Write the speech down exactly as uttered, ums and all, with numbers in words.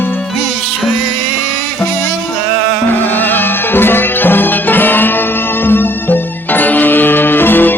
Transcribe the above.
မိရွှေအင်္ဂါ။